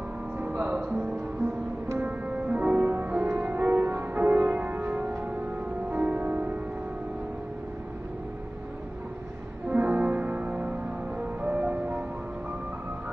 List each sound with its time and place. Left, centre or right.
0.4 s music: right
9.7 s music: right